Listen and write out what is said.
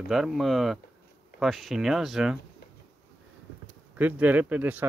Dar mă fascinează cât de repede s-a